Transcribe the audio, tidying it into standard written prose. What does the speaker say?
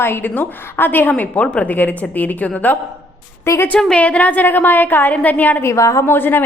ആയിരുന്നു അദ്ദേഹം ഇപ്പോൾ പ്രതികരിച്ചെത്തിയിരിക്കുന്നത്. തികച്ചും വേദനാജനകമായ കാര്യം തന്നെയാണ് വിവാഹമോചനം.